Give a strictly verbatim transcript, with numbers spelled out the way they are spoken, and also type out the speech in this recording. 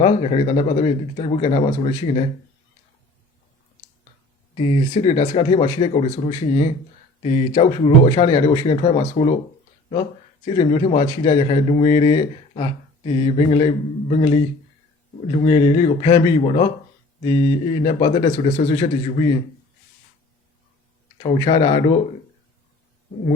နော်ရခိုင်ဒေသနဲ့ပတ်သက်ပြီးဒီတိုက်ပွဲကဏ္ဍမှာဆိုလို့ရှိရင်လည်းဒီစစ်တွေတပ်စခန်းထဲမှာရှိတဲ့ကောင်တွေဆိုလို့ရှိရင်ဒီကျောက်ဖြူတို့အခြားနေရာတွေကိုရှင်ထွက်မှာဆိုလို့နော်စစ်တွေမြို့ထဲမှာရှိတဲ့ရခိုင်လူငယ်တွေအာဒီဘင်္ဂလီဘင်္ဂလီလူငယ်တွေလေးကိုဖမ်းပြီးပေါ့နော်ဒီအေနဲ့ပတ်သက်တဲ့ဆိုတဲ့ဆွဆွချက်တွေယူပြီးထောင်ချတာတို့။